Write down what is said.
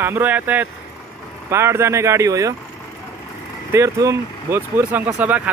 हाम्रो यातायात पहाड जाने गाडी हो यो। तेह्रथुम, भोजपुर, शङ्खसभा।